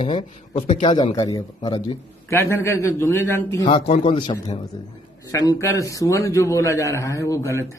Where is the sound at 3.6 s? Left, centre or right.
Left.